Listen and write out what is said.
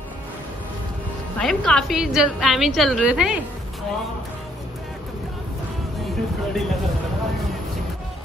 भाई हम काफी एवें चल रहे थे।